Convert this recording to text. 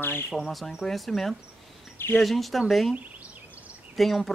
Informação e conhecimento. E a gente também tem um